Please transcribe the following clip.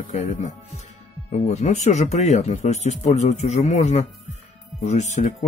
Такая видна. Вот, но все же приятно. То есть использовать уже можно. Уже силикон.